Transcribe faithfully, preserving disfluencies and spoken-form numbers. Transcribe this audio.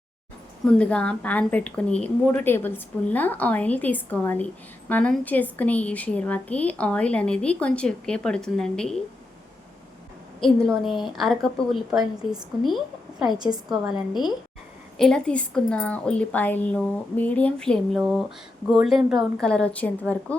ముందుగా ప్యాన్ పెట్టుకుని మూడు టేబుల్ స్పూన్ల ఆయిల్ తీసుకోవాలి. మనం చేసుకునే ఈ షేర్వాకి ఆయిల్ అనేది కొంచెం ఎక్కువే పడుతుందండి. ఇందులోనే అరకప్పు ఉల్లిపాయలు తీసుకుని ఫ్రై చేసుకోవాలండి. ఇలా తీసుకున్న ఉల్లిపాయలను మీడియం ఫ్లేమ్లో golden brown colour వచ్చేంత వరకు.